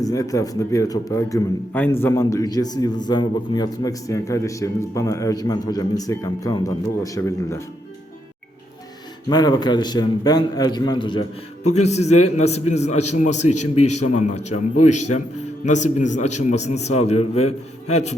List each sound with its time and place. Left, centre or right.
0.0 s a man's voice: centre
9.3 s a man's voice: centre
14.5 s a man's voice: left
15.6 s a man's voice: left